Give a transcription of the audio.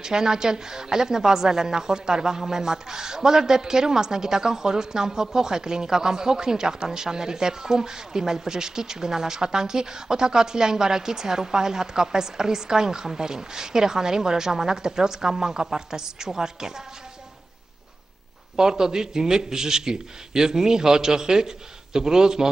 Չեն աճել, այլև նվազել են նախորդ տարվա համեմատ։ Բոլոր դեպքերում մասնագիտական խորհուրդն անփոփոխ է՝ կլինիկական փոքր-ինչ ախտանշանների դեպքում դիմել բժշկի, չգնալ աշխատանքի, օդակաթիլային վարակից հեռու պահել հատկապես ռիսկային խմբերին, երեխաներին որոշ ժամանակ դպրոց կամ մանկապարտեզ չուղարկել։ Պարտադիր դիմեք բժշկի եւ մի հաճախեք դպրոց։